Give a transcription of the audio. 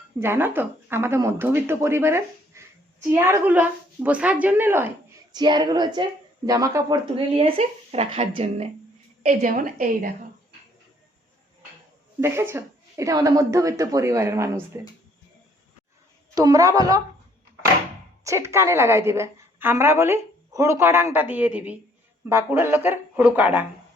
জানো তো, আমাদের মধ্যবিত্ত পরিবারের চেয়ারগুলো বসার জন্যে লয়, চেয়ারগুলো হচ্ছে জামা কাপড় তুলে নিয়ে এসে রাখার জন্যে। এই যেমন এই দেখো, দেখেছো? এটা আমাদের মধ্যবিত্ত পরিবারের মানুষদের। তোমরা বলো ছিটকানি লাগাই দিবে, আমরা বলি হুড়কাডাংটা দিয়ে দিবি। বাঁকুড়ার লোকের হুড়কাডাং।